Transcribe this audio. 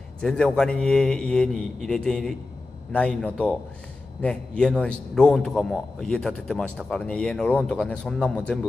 全然お金に家に入れていないのと、ね、家のローンとかも家建ててましたからね、家のローンとかね、そんなんも全部。